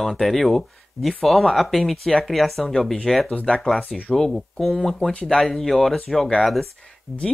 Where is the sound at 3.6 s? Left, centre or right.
Centre.